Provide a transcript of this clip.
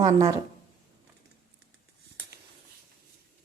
అన్నారు.